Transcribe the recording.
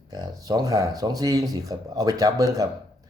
ก็25 24จังซี่ครับเอาไปจับเบิ่งครับ